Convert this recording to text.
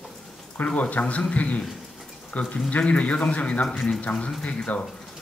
그리고 장성택이 그 김정일의 여동생의 남편인 장성택이도.